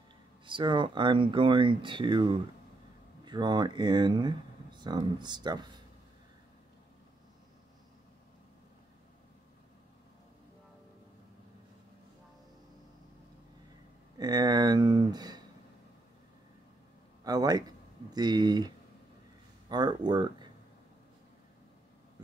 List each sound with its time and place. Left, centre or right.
0.5 s speech: right
14.1 s speech: centre
17.2 s speech: centre
19.7 s speech: centre